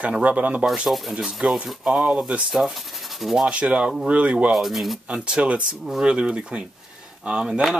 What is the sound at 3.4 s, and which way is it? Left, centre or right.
Speech, right.